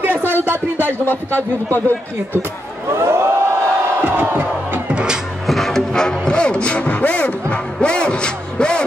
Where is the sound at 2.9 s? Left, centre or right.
Right.